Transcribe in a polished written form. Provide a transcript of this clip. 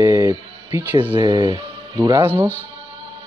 Piches de duraznos.